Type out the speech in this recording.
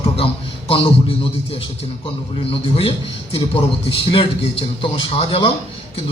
চট্টগ্রাম কর্ণফুলী নদীতে এসেছিলেন। কর্ণফুলী নদী হয়ে তিনি পরবর্তী সিলেট গিয়েছিলেন। তখন শাহজালাল কিন্তু।